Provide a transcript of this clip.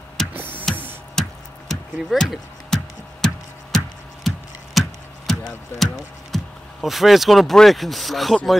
Can you break it? You have it there now. I'm afraid it's going to break and cut my